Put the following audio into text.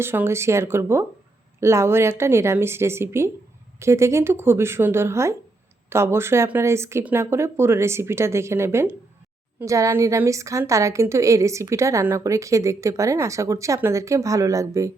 সঙ্গে শেয়ার করব লাউয়ের একটা নিরামিষ রেসিপি। খেতে কিন্তু খুবই সুন্দর হয়, তো অবশ্যই আপনারা স্কিপ না করে পুরো রেসিপিটা দেখে নেবেন। যারা নিরামিষ খান তারা কিন্তু এই রেসিপিটা রান্না করে খেয়ে দেখতে পারেন। আশা করছি আপনাদেরকে ভালো লাগবে।